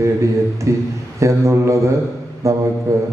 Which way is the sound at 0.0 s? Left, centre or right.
Right.